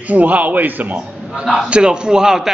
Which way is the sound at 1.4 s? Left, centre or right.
Centre.